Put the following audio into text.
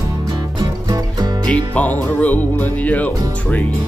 Keep on a rolling yellow train.